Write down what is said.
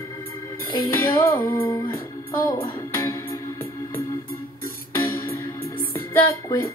Yo, oh, stuck with.